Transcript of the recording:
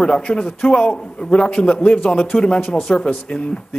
Reduction is a 2L reduction that lives on a two-dimensional surface in